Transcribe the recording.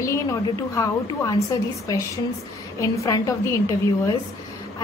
In order to how to answer these questions in front of the interviewers.